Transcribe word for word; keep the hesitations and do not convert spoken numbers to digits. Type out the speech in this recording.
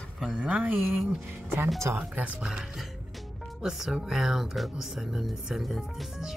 For lying. Time to talk, that's why. What's around, Virgo, Sun, Moon, and Ascendants? This is